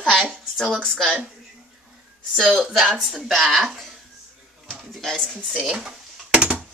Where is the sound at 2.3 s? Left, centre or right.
Centre.